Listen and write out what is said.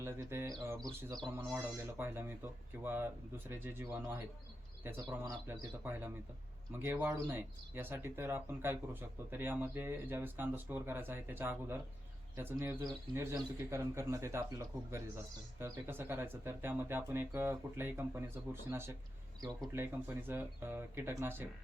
तिथे बुरशीचं प्रमाण वाढवलेलं पाहायला मिळतो किंवा दुसरे जे जीवाणू आहेत त्याचं प्रमाण आपल्याला तिथं पाहायला मिळतं. मग हे वाढू नये यासाठी तर आपण काय करू शकतो, तर यामध्ये ज्यावेळेस कांदा स्टोअर करायचा आहे त्याच्या अगोदर त्याचं निर्जंतुकीकरण करणं ते आपल्याला खूप गरजेचं असतं. तर ते कसं करायचं, तर त्यामध्ये आपण एक कुठल्याही कंपनीचं बुरशीनाशक किंवा कुठल्याही कंपनीचं कीटकनाशक.